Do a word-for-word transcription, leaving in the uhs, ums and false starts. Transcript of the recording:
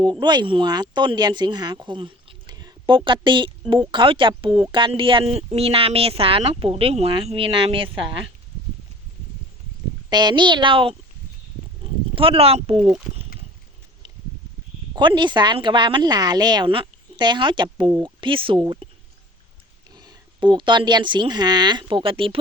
กด้วยหัวต้นเดือนสิงหาคม ปกติบุกเขาจะปลูกกันเดือนมีนาเมษาเนาะปลูกด้วยหัว มีนาเมษา แต่นี่เราทดลองปลูก คนอีสานก็ว่ามันหลาแล้วเนาะแต่เขาจะปลูกพิสูจน์ ปลูกตอนเดือนสิงหาปกติ